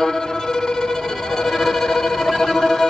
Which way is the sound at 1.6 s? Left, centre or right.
Centre.